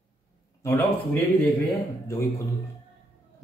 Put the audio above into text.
No doubt सूर्य भी देख रहे हैं, जो कि खुद।